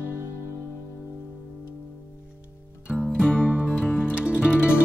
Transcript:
(no speech)